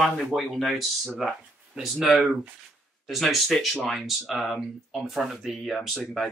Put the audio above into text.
Finally, what you'll notice is that there's no stitch lines on the front of the sleeping bag.